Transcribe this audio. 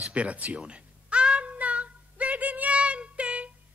Disperazione. Anna, vede niente!